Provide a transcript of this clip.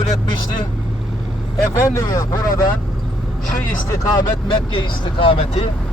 Etmişti. Efendimiz buradan şu istikamet Mekke istikameti.